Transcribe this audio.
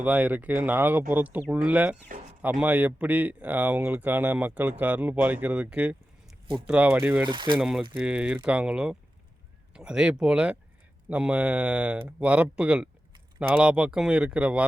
தான் இருக்குது. நாகபுரத்துக்குள்ளே அம்மா எப்படி அவங்களுக்கான மக்களுக்கு அருள் பாலிக்கிறதுக்கு புற்றா வடிவெடுத்து நம்மளுக்கு இருக்காங்களோ, அதே போல் நம்ம வரப்புகள் நாலா பக்கமும் இருக்கிற.